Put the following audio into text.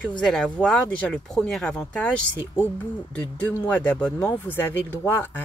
Que vous allez avoir, déjà le premier avantage, c'est au bout de 2 mois d'abonnement, vous avez le droit à